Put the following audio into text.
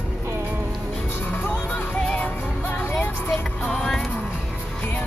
And She rolled my hair, put my lipstick on.